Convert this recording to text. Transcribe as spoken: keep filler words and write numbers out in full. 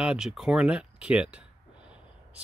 Dodge Coronet kit.